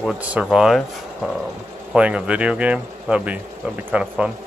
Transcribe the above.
would survive playing a video game. That'd be kind of fun.